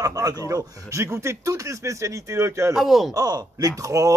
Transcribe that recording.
Ah, dis donc, j'ai goûté toutes les spécialités locales. Ah bon? Ah, les